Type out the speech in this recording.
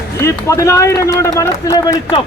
ഈ പതിനായിരങ്ങളുടെ മനസ്സിലെ വെളിച്ചം.